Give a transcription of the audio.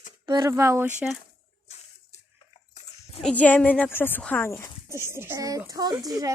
Wyrwało się. Idziemy na przesłuchanie. To drzewo.